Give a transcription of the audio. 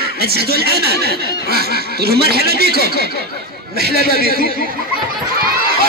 غادي تاخذوا الأمان. تقول لهم مرحبا بكم. مرحبا بكم.